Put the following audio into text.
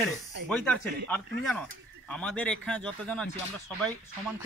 বইতার ছেলে। আর তুমি জানো আমাদের এখানে যতজন আছি আমরা সবাই সমান।